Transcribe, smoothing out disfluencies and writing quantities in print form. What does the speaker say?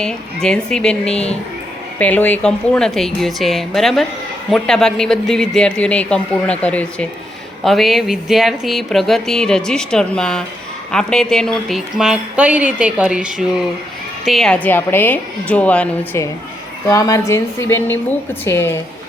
જેન્સીબેનની પહેલો એકમ પૂર્ણ થઈ ગયો છે, બરાબર? મોટાભાગની બધી વિદ્યાર્થીઓને એકમ પૂર્ણ કર્યો છે. હવે વિદ્યાર્થી પ્રગતિ રજિસ્ટરમાં આપણે તેનું ટીકમાર્ક કઈ રીતે કરીશું તે આજે આપણે જોવાનું છે. તો આ મારી જેન્સીબેનની બુક છે.